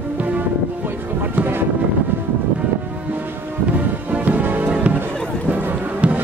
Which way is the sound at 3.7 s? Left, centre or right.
Right.